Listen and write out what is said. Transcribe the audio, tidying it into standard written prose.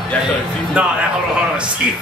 Yeah, I thought Nah, hold on.